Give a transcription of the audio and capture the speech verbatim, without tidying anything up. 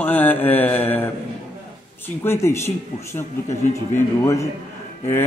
É, é, cinquenta e cinco por cento do que a gente vende hoje é